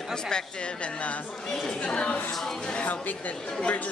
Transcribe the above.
Perspective and how big the bridges.